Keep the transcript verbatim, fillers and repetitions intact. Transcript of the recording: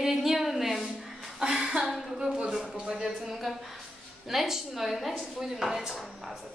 Или дневным. Какой под руку попадется? Ну-ка. Ночной. Значит, будем ночным мазаться.